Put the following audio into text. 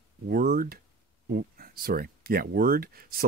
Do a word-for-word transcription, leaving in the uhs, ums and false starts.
Word, sorry, yeah, word.